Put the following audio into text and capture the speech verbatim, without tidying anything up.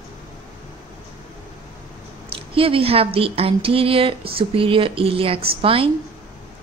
Here we have the anterior superior iliac spine.